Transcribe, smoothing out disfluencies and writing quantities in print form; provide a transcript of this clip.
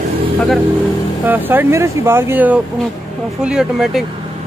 अगर side mirrors की बात की जाए तो फुली ऑटोमेटिक।